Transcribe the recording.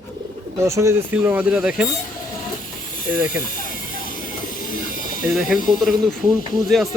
দর্শক, এই যে সিলভার মাদিরা দেখেন, এই দেখেন, এই দেখেন কবুতর কিন্তু ফুল ক্রুজে আছে।